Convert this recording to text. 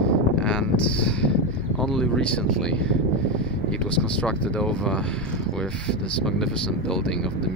And only recently it was constructed over with this magnificent building of the